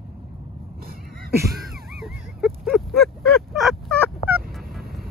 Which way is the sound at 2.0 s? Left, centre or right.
Centre.